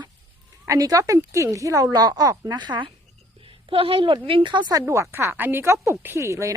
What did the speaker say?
อันนี้ก็เป็นกิ่งที่เราเลาะออกนะคะ เพื่อให้รถวิ่งเข้าสะดวกค่ะ อันนี้ก็ปลูกถี่เลย